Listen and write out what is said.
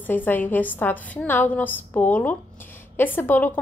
Vocês aí o resultado final do nosso bolo. Esse bolo,